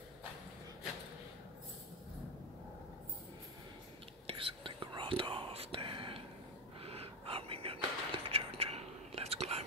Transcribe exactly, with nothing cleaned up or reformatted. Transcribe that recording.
This is the grotto of the Armenian Catholic Church. Let's climb.